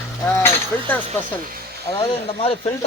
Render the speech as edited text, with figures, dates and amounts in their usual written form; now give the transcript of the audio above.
Filter special, அதாவது இந்த மாதிரி ஃபில்டர்.